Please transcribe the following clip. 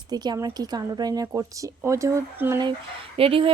থেকে আমরা কী কাণ্ডটাই না করছি। ও যেহেতু মানে রেডি হয়ে।